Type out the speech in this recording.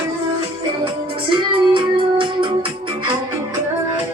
To you. Happy birthday.